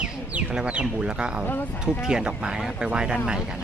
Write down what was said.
ก็เรียกว่าทำบุญแล้วก็เอาธูปเทียนดอกไม้นะครับไปไหว้ด้านในกัน